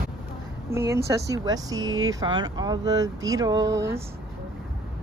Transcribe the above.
Me and Sussy Wessie found all the beetles.